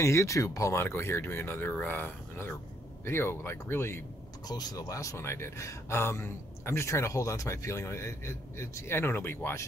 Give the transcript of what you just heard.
YouTube, Paul Monaco here, doing another video, like really close to the last one I did. I'm just trying to hold on to my feeling. I know nobody watches.